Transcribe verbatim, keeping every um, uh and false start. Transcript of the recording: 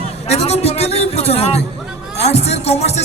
এটা তো বিজ্ঞানেরই প্রচার হবে, আর্টসের, কমার্সের।